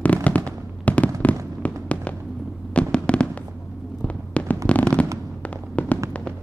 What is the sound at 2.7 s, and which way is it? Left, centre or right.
Fireworks, centre.